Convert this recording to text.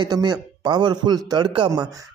તમે પાવરફુલ તડકામાં.